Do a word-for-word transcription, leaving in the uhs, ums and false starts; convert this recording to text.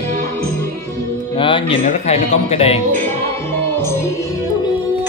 Đó, nhìn nó rất hay, nó có một cái đèn.